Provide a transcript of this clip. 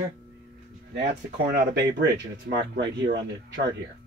That's the Coronado Bay Bridge, and it's marked right here on the chart here.